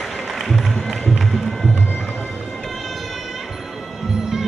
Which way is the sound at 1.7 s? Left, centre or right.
Left.